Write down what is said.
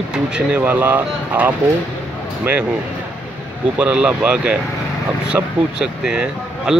पूछने वाला आप हो, मैं हूँ, ऊपर अल्लाह पाक है, हम सब पूछ सकते हैं। अल्लाह।